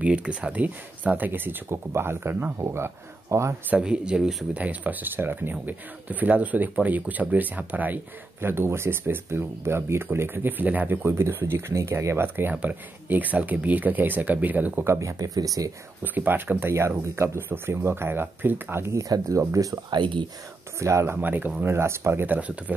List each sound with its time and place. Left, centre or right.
0.0 s speech: centre
2.6 s speech: right
3.7 s speech: centre
4.6 s speech: right
14.9 s speech: right
16.0 s speech: right
18.9 s speech: right
20.8 s speech: right
21.2 s speech: right
21.6 s speech: right
22.2 s speech: right